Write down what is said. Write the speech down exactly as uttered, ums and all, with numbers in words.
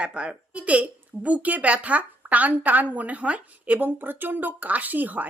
ব্যাপার। এতে বুকে ব্যথা, টান টান মনে হয় এবং প্রচণ্ড কাশি হয়।